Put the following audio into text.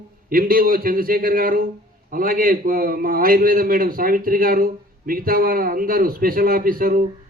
MDO Chandrasekhar గారు, అలాగే మా ఆయుర్వేద మేడం సావిత్రి గారు, మిగతా వారు అందరూ స్పెషల్ ఆఫీసరు.